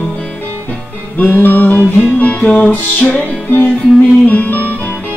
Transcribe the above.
Will you go straight with me?